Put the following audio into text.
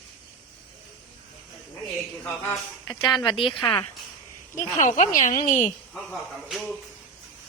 นางเอกกินข้าวครับ อาจารย์สวัสดีค่ะ นี่เขาก็ยังนี่ ห้องข้าวกับลูก